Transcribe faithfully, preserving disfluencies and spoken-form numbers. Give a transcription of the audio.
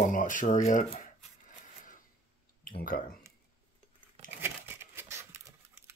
I'm not sure yet. Okay.